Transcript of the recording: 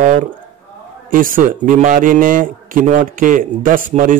और इस बीमारी ने किनवट के 10 मरीज।